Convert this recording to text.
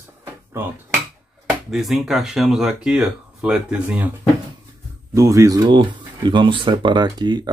Pronto. Desencaixamos aqui, ó, flatezinho do visor e vamos separar aqui.